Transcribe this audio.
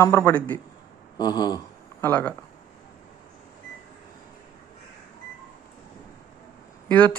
Number పడిద్ది. అలాగా. ఇది.